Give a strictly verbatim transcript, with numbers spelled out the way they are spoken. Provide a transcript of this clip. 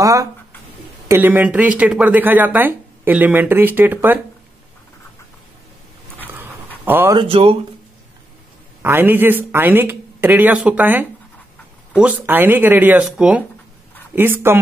वह elementary state पर देखा जाता है, एलिमेंट्री स्टेट पर। और जो आयनिजेस आयनिक रेडियस होता है उस आयनिक रेडियस को इस।